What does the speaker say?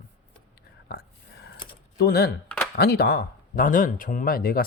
또는 아니다. 나는 정말 내가